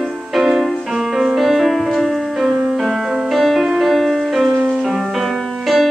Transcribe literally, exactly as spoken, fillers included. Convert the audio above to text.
(no speech)